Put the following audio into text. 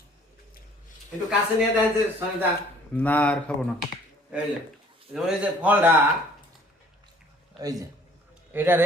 একটু কাছে নিয়ে দেখেন যে সনিতা। না, আর খাবো না। এই যে যেমন এই যে ফলটা, এই যে এটা।